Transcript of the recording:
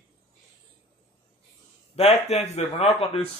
Back then, because they were not going to do